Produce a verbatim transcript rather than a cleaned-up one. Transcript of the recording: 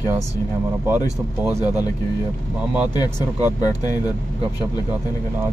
क्या सीन है हमारा। बारिश तो बहुत ज़्यादा लगी हुई है। हम आते हैं अक्सर औकात बैठते हैं इधर, गपशप लगाते हैं, लेकिन आज।